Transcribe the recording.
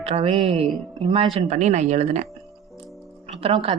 கேரக்டராகவே imagine பண்ணி நான் எழுதினேன். அப்புறம்.